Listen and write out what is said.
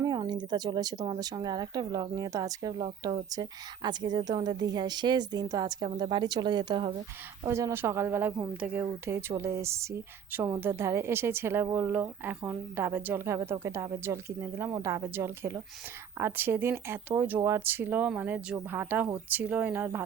আমি অনিন্দিতা চলে এসেছি তোমাদের সঙ্গে আর একটা ব্লগ নিয়ে। তো আজকের ব্লগটা হচ্ছে, আজকে যেহেতু আমাদের দীঘায় শেষ দিন, তো আজকে আমাদের বাড়ি চলে যেতে হবে। ওই জন্য সকালবেলা ঘুম থেকে উঠেই চলে এসেছি সমুদ্রের ধারে। এসেই ছেলে বলল এখন ডাবের জল খাবে, তো ওকে ডাবের জল কিনে দিলাম, ও ডাবের জল খেলো। আর সেদিন এত জোয়ার ছিল, মানে ভাটা হচ্ছিলোই না।